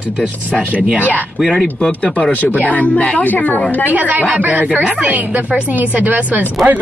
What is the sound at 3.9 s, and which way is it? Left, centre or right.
A woman's voice, right.